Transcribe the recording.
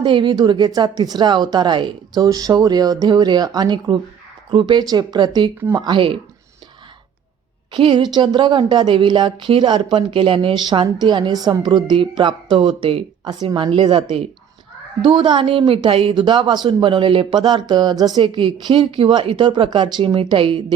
देवी दुर्गेचा तिसरा अवतार आहे, जो शौर्य, धैर्य आणि कृपेचे प्रतीक आहे. खीर. चंद्रघंटा देवीला खीर अर्पण केल्याने शांती आणि समृद्धी प्राप्त होते असे मानले जाते. दूध आणि मिठाई. दुधापासून बनवलेले पदार्थ, जसे की खीर किंवा इतर प्रकारची मिठाई.